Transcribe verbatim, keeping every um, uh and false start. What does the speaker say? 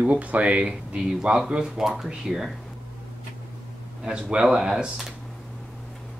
We will play the Wildgrowth Walker here, as well as